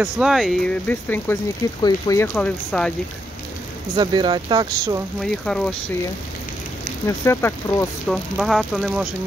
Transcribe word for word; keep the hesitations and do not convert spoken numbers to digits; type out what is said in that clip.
Зла і бистренько з Нікіткою поїхали в садик забирати. Так що, мої хороші, не все так просто. Багато не може.